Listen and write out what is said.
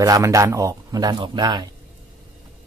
เวลามันดันออกมันดันออกได้